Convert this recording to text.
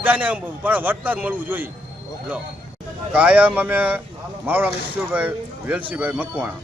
બધાને પણ વળતર મળવું જોઈએ. લો. કાયમ અમે, મારું નામ ઈશ્વરભાઈ વેલસીભાઈ મકવાણા.